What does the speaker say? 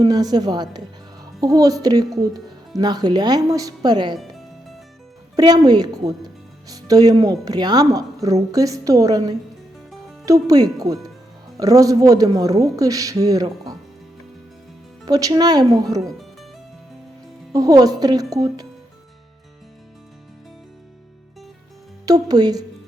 Називати. Гострий кут. Нахиляємось вперед. Прямий кут. Стоїмо прямо, руки в сторони. Тупий кут. Розводимо руки широко. Починаємо гру. Гострий кут. Тупий.